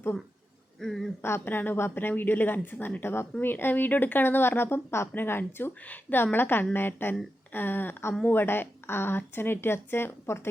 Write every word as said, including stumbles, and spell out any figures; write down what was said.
അപ്പം പാപ്പനാണ്, പാപ്പനെ വീഡിയോയിൽ കാണിച്ചതാണ് കേട്ടോ. പാപ്പൻ വീഡിയോ എടുക്കുകയാണെന്ന് പറഞ്ഞപ്പം പാപ്പനെ കാണിച്ചു. ഇത് നമ്മളെ കണ്ണേട്ടൻ, അമ്മു ഇവിടെ അച്ഛനായിട്ട് അച്ഛൻ പുറത്തേക്ക്.